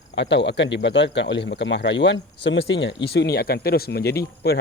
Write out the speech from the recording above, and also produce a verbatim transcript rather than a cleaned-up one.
atau akan dibatalkan oleh Mahkamah Rayuan, semestinya isu ini akan terus menjadi perhatian.